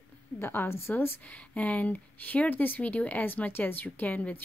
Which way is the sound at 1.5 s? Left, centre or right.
Left.